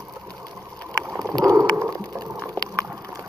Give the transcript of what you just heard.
(no speech)